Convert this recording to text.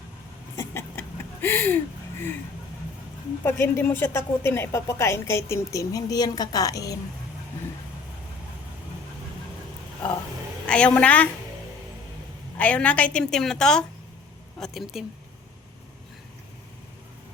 Pag hindi mo siya takutin na ipapakain kay Timtim, hindi yan kakain. Oh, ayaw mo na? Ayaw na kay Timtim na to? Oh, Timtim.